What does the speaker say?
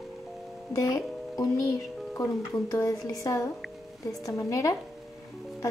De unir con un punto deslizado de esta manera.